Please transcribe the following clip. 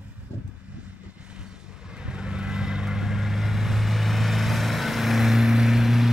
(no speech)